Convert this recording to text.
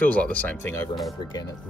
Feels like the same thing over and over again.